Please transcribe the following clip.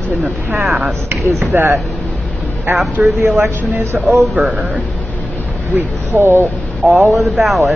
In the past is that after the election is over, we pull all of the ballots.